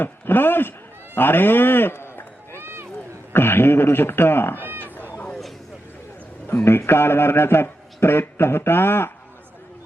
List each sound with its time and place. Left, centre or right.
0.0 s a man's voice: left
1.1 s run: left
2.6 s a sound: right
3.3 s a man's voice: left
4.6 s cat: right
6.5 s a man's voice: left